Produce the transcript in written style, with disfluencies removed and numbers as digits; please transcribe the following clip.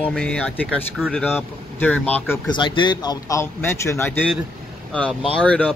Me, I think I screwed it up during mock-up because I did, I'll mention, I did mar it up.